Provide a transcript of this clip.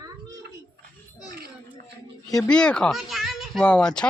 हे बी आहे का? वा वा, छान.